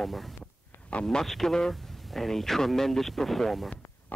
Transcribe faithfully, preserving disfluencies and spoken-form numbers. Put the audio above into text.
A muscular and a tremendous performer.